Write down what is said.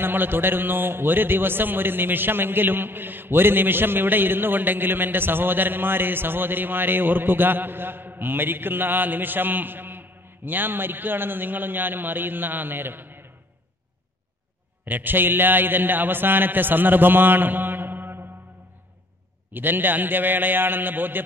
നമ്മൾ തുടരുന്നു. ഒരു ദിവസം ഒരു നിമിഷമെങ്കിലും, ഒരു നിമിഷം ഇവിടെ ഇരുന്നു കൊണ്ടെങ്കിലും എന്റെ സഹോദരന്മാരെ സഹോദരിമാരെ ഓർക്കുക, മരിക്കുന്ന ആ നിമിഷം, ഞാൻ മരിക്കുകയാണെന്ന് നിങ്ങളും ഞാനും അറിയുന്ന ആ നേരം, രക്ഷയില്ല, ഇതെന്റെ അവസാനത്തെ സന്ദർഭമാണ്, ഇതെന്റെ അന്ത്യവേളയാണെന്ന്.